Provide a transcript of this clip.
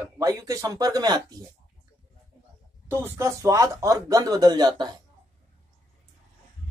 वायु के संपर्क में आती है तो उसका स्वाद और गंध बदल जाता है।